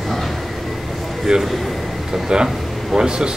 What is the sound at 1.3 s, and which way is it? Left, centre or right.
Speech, right.